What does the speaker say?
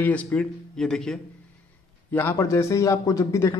रही है स्पीड, ये देखिए यहाँ पर जैसे ही आपको जब भी देखना।